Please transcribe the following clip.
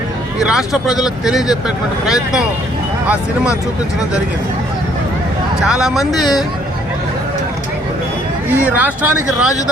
ఈ రాష్ట్ర ప్రజలకు తెలియజెప్పేటువంటి ప్రయత్నం ఆ సినిమా చూపించడం జరిగింది. చాలామంది ఈ రాష్ట్రానికి రాజధాని.